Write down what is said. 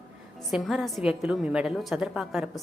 సింహరాశి వ్యక్తులు మీ మెడలో చదరపాకారపు